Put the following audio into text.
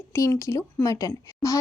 3 kilo mutton.